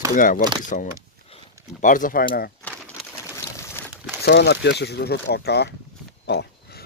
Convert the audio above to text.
Wspomniałem, worki są bardzo fajne. I co na pierwszy rzut oka? O!